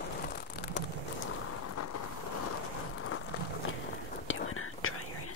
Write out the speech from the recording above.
Do you want to try your hand?